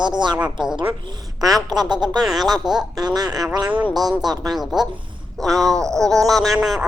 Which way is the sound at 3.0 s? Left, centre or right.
Right.